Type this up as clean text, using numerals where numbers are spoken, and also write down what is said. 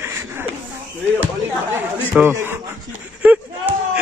So.